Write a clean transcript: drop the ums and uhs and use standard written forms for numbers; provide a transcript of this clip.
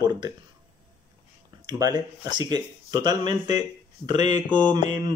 ¿Vale? Así que totalmente recomendado.